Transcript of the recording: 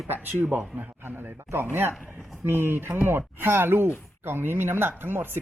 แปะชื่อบอกนะครับพันธุ์อะไรบ้างกล่องเนี่ยมีทั้งหมด 5 ลูก กล่องนี้มีน้ำหนักทั้งหมด